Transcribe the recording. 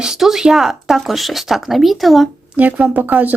Ось тут я також ось так намітила, як вам показувала.